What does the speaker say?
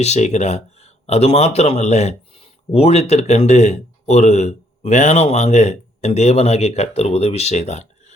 செய்கிறார். அது மாத்திரமல்ல, ஊழியத்திற்கென்று ஒரு வேனம் வாங்க என் தேவனாகிய கர்த்தர் உதவி செய்தார்.